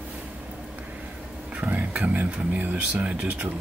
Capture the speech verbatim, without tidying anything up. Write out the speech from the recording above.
Try and come in from the other side just a